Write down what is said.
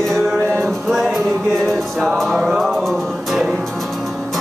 And play guitar all day.